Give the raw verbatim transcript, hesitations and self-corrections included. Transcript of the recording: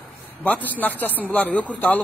Батыштын акчасын булар өкүртүп алып.